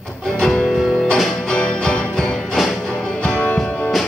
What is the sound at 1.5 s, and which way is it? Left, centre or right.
Music, centre.